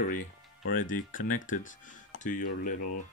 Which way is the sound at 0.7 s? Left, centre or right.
Left.